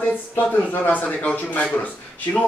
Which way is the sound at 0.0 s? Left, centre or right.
Left.